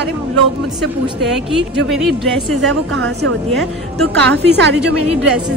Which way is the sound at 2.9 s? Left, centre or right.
Right.